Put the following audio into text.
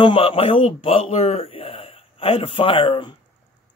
My old butler, I had to fire him.